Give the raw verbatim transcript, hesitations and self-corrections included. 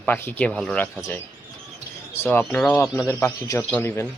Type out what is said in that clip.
পাখিকে ভালো রাখা যায়। সো আপনারাও আপনাদের পাখির যত্ন নেবেন।